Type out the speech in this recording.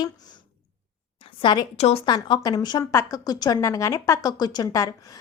సరే చూస్తాను, ఒక్క నిమిషం పక్క కూర్చోండి అనగానే పక్క కూర్చుంటారు.